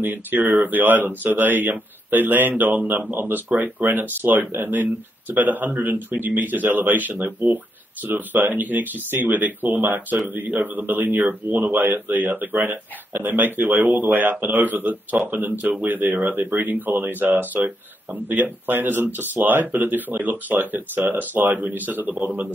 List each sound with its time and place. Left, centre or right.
0.0 s speech: right